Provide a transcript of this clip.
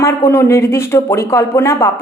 আমার কোনো নির্দিষ্ট পরিকল্পনা বা।